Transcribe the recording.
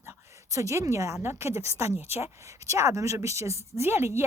Codziennie rano, kiedy wstaniecie, chciałabym, żebyście zdjęli.